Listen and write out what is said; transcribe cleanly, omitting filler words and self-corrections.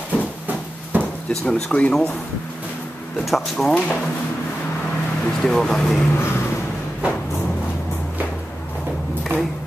Just going to screen off. The truck's gone. There's Daryl up there. Okay.